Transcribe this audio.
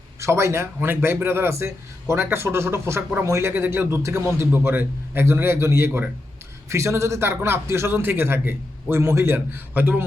সবাই না, অনেক ভাই ব্রাদার আছে, কোনো একটা ছোটো ছোটো পোশাক পরা মহিলাকে দেখলেও দূর থেকে মন্তব্য করে, একজনের একজন ইয়ে করে। পিছনে যদি তার কোনো আত্মীয় স্বজন থেকে থাকে ওই মহিলার, হয়তো।